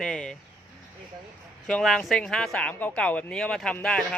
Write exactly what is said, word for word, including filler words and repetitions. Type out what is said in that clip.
นี่ ช่วงล่างเส้งห้าสามเก่าๆแบบนี้ก็มาทำได้นะครับ